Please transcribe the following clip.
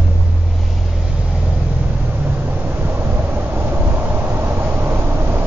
(no speech)